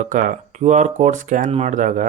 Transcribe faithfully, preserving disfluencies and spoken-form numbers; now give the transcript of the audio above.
Q R code scan ಮಾಡಿದಾಗ.